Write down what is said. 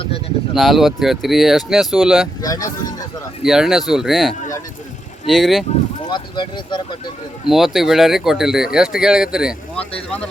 40 ಹೇಳ್ತೀರಿ. ಎಷ್ಟನೇ ಸೂಲ? ಎರಡನೇ ಸೂಲಿಂದ ಸರ್. ಎರಡನೇ ಸೂಲ್ ರೀ. ಎರಡನೇ ಸೂಲಿನ. ಈಗ ರೀ? 30 ಬೇಡ್ರಿ ಸರ್, ಕೊಟ್ಟಿಲ್ರಿ ಇದು. 30ಕ್ಕೆ ಬಿಡಾರಿ, ಕೊಟ್ಟಿಲ್ಲ ರೀ. ಎಷ್ಟು ಕೇಳಗತ್ತೀರಿ? 35 ಬಂದ್ರೆ.